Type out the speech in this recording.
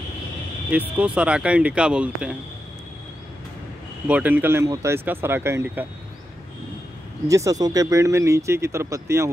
इसको सराका इंडिका बोलते हैं, बॉटनिकल नेम होता है इसका सराका इंडिका। जिस अशोक के पेड़ में नीचे की तरफ पत्तियां।